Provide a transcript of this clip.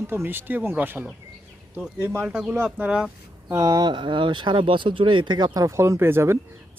মিষ্টি এবং রসালো। তো এই মালটাগুলো আপনারা সারা বছর জুড়ে এ থেকে আপনারা ফলন পেয়ে যাবেন।